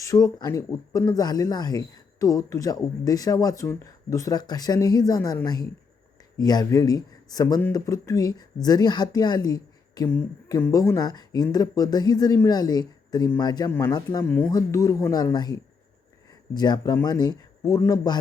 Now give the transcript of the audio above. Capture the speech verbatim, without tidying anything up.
शोक आणि उत्पन्न झालेला आहे तो तुझ्या उपदेशा वाचून दुसरा कशानेही जाणार नाही. यावेळी संबंध पृथ्वी जरी हाती आली, किं किंबहुना इंद्रपदही जरी मिळाले तरी माझ्या मनातला मोह दूर होणार नाही. ज्याप्रमाणे पूर्ण.